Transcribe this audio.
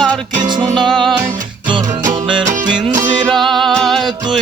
আর কিছু নাই, তোর মনের পিঞ্জিরায় তুই।